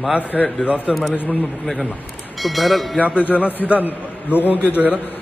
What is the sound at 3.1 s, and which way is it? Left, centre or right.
Speech, left.